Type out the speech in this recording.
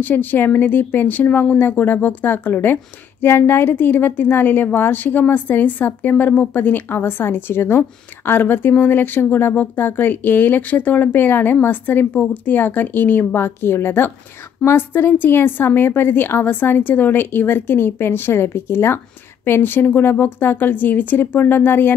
ക്ഷേമനിധി പെൻഷൻ വാങ്ങുന്ന ഗുണഭോക്താക്കളുടെ 2024-ലെ വാർഷിക മസ്റ്ററിംഗ് സെപ്റ്റംബർ 30-ന് അവസാനിച്ചിരുന്നു. 63 ലക്ഷം ഗുണഭോക്താക്കളിൽ 7 ലക്ഷത്തോളം പേരാണ് മസ്റ്ററിംഗ് പൂർത്തിയാക്കാൻ ഇനിയും ബാക്കിയുള്ളത്. മസ്റ്ററിംഗ് ചെയ്യാൻ സമയപരിധി അവസാനിച്ചതോടെ ഇവർക്കിനി പെൻഷൻ ലഭിക്കില്ല. പെൻഷൻ ഗുണഭോക്താക്കൾ ജീവിച്ചിരിപ്പുണ്ടെന്നറിയാൻ.